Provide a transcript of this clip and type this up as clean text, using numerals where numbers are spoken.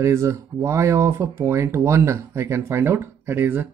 That is y of 0.1 I can find out. That is